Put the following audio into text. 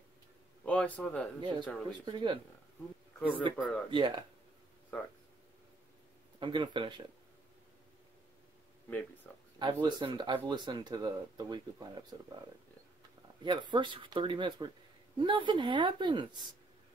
Oh, I saw that. It just got Yeah, it's released. pretty good. Yeah. Cloverfield Paradox. Yeah. Sucks. I'm gonna finish it. Maybe sucks. I've listened to the Weekly Planet episode about it. Yeah, the first 30 minutes were nothing happens.